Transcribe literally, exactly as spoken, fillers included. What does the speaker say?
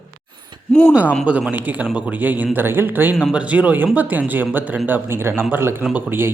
மூணு ஐம்பது மணிக்கு கிளம்பக்கூடிய இந்த ரயில் train number zero எண்பத்தி அஞ்சு எண்பத்தி ரெண்டு அப்படிங்கிற நம்பரில் கிளம்பக்கூடிய.